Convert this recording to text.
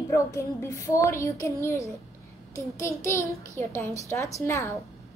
Broken before you can use it. Think, think, think. Your time starts now.